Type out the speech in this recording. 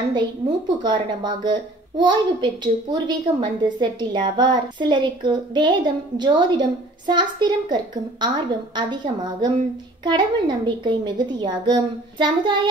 தந்தை மூப்பு காரணமாக ஓய்வு பெற்று பூர்வீகம் வந்து செட்டில் ஆவார். சிலருக்கு வேதம், ஜோதிடம், சாஸ்திரம் கற்கும் ஆர்வம் அதிகமாகும். கடவுள் நம்பிக்கை மிகுதியாகும். சமுதாய